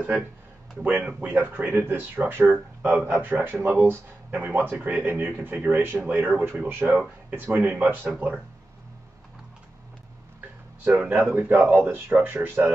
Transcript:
When we have created this structure of abstraction levels and we want to create a new configuration later, which we will show, it's going to be much simpler. So now that we've got all this structure set